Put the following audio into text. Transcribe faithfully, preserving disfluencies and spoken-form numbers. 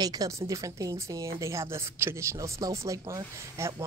Cups and different things in. They have the traditional snowflake one at one.